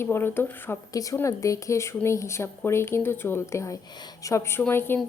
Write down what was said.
বলো তো, সব কিছু না দেখে শুনে হিসাব করেই কিন্তু চলতে হয় সব সময়। কিন্তু।